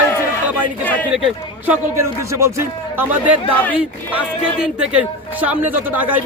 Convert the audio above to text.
শৃঙ্খলা বাহিনীকে সাক্ষী রেখে সকলকে উদ্দেশ্যে বলছি, আমাদের দাবি আজকে দিন থেকে সামনে যত আগাইবে।